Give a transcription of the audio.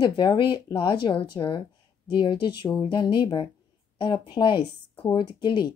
A very large altar near the Jordan River at a place called Gilead.